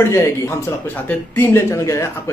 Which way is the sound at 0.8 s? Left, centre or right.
Left.